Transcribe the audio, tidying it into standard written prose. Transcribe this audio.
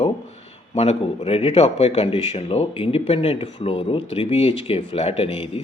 మనకు ready to occupy కండిషన్లో independent floor 3 BHK flat అనేది.